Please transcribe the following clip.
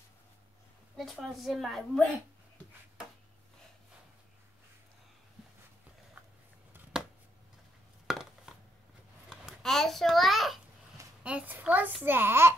This one's in my way. Eso es. Es for that.